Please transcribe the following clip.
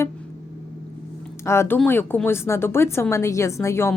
Думаю, комусь знадобиться. В мене є знайома.